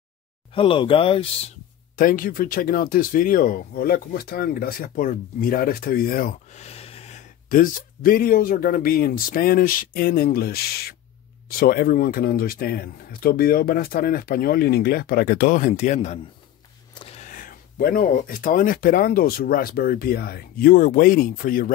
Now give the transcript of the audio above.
Hello guys, thank you for checking out this video. Hola, ¿cómo están? Gracias por mirar este video. These videos are going to be in Spanish and English, so everyone can understand. Estos videos van a estar en español y en inglés para que todos entiendan. Bueno, estaban esperando su Raspberry Pi. You were waiting for your